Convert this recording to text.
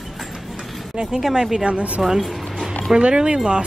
I think I might be down this one. We're literally lost.